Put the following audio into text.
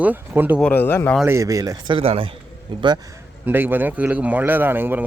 கொண்டு போகிறது தான் நாளைய வேலை. சரிதானே? இப்போ இன்றைக்கு பார்த்தீங்கன்னா கீழுக்கு மழை தானே. இங்கே பாருங்க.